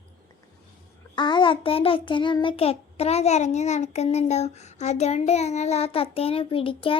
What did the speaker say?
ആ തത്തേന്റെ അച്ഛനും അമ്മയ്ക്ക് എത്ര തിരഞ്ഞു നടക്കുന്നുണ്ടാവും. അതുകൊണ്ട് ഞങ്ങൾ ആ തത്തേനെ പിടിക്കാൻ.